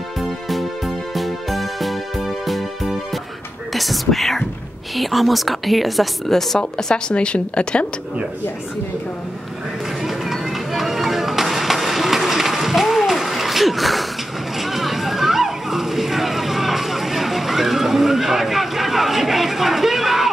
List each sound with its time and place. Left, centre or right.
0.2 s music: centre
3.7 s a woman's voice: centre; by 7.8 s left
10.0 s music: centre
14.6 s a sound: centre